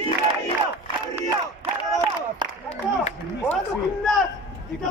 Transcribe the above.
اجتماعية، حرية، كرامة. وهذوك الناس.